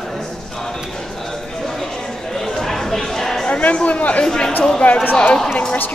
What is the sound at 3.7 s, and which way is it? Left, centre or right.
Chatter, left.